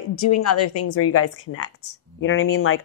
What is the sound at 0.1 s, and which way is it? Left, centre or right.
Speech, left.